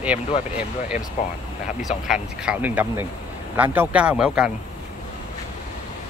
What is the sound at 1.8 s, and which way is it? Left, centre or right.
Speech, centre.